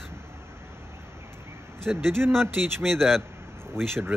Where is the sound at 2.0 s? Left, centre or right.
Right.